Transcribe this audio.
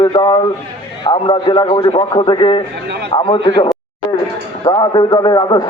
দল আমরা জেলা কমিটির পক্ষ থেকে আমন্ত্রিত জাতীয় দলের আদর্শ।